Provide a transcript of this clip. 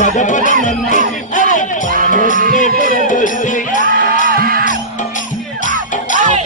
పద పద మంది అరే పాముస్తే.